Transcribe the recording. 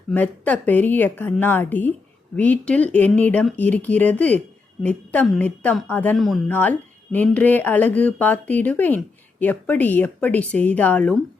மெத்த பெரிய கண்ணாடி வீட்டில் என்னிடம் இருக்கிறது. நித்தம் நித்தம் அதன் முன்னால் நின்றே அழகு பார்த்திடுவேன். எப்படி எப்படி செய்தாலும்.